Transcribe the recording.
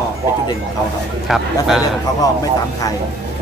เป็นจุดเด่นของเขาครับ ครับ และสายเลือดของเขาก็ไม่ซ้ำใคร